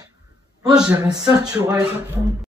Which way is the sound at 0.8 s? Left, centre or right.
Centre.